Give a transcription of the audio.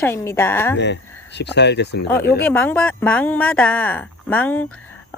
차입니다. 네, 14일 됐습니다. 요게 망마다 망.